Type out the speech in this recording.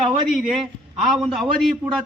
ಅವಧಿ ಇದೆ, ಆ ಒಂದು ಅವಧಿ ಕೂಡ.